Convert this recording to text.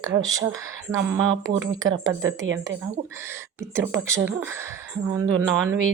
ನಮ್ಮ ಪೂರ್ವಿಕರ ಪದ್ಧತಿಯಂತೆ ನಾವು ಪಿತೃಪಕ್ಷನ ಒಂದು ನಾನ್ ವೆಜ್.